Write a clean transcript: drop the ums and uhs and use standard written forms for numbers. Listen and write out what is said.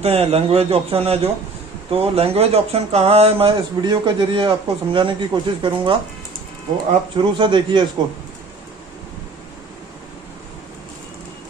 हैं language option है जो, तो लैंग्वेज ऑप्शन कहाँ है मैं इस वीडियो के ज़रिए आपको समझाने की कोशिश करूँगा, तो आप शुरू से देखिए इसको।